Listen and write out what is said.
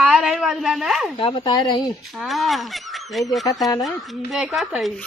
आ रही बाजना ना। का बताए रही? हाँ। यही देखा था ना? देखा था ही।